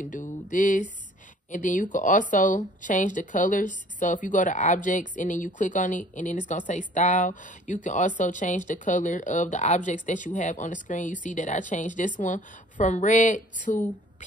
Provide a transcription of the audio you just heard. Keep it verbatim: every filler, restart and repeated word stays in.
Do this, and then you can also change the colors. So if you go to objects and then you click on it, and then it's gonna say style. You can also change the color of the objects that you have on the screen. You see that I changed this one from red to